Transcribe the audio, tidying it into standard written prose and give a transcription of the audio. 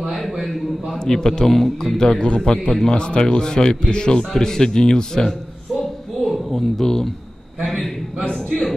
И потом, когда Гуру Падма оставил все и пришел, присоединился, он был